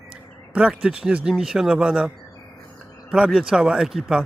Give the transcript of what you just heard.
Praktycznie zdymisjonowana prawie cała ekipa.